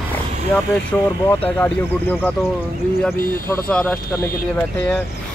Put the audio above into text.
यहाँ पे शोर बहुत है गाड़ियों गुड़ियों का, तो भी अभी थोड़ा सा रेस्ट करने के लिए बैठे हैं।